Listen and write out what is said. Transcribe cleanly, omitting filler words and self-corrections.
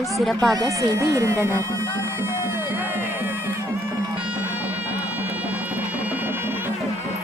சிறப்பாக செய்து இருந்தனர்.